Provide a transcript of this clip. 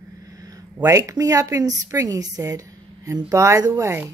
Wake me up in spring, he said, and by the way,